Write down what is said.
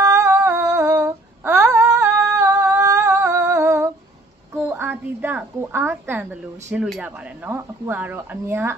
ကိုအာတိတကိုအားတန်တယ်လို့ရှင်းလို့ရပါတယ်နော်။အခုကတော့အများ